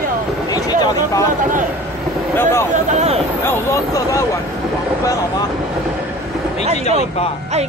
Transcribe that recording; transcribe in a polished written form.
07908。没有没有没有，我说这在晚分好吗？07908。